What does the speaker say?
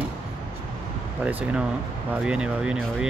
Parece que no, va, viene, va, viene, va, viene.